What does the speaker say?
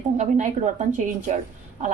విధంగా వినాయకుడు వ్రతం చేయించాడు. అలా.